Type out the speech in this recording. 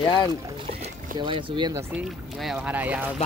Allá, que vaya subiendo así y vaya a bajar allá.